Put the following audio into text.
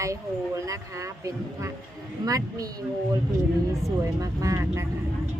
โฮลนะคะ เป็นผ้ามัดหมี่โฮลผืนนี้สวยมากๆนะคะ